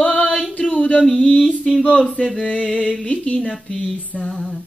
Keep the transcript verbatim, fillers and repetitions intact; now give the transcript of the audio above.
Svojim trudom i simbolse veliki napisa.